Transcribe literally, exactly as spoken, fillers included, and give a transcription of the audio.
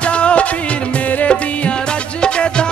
जाओ पीर मेरे दियां रज के।